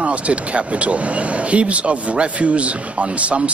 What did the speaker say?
State capital. Heaps of refuse on some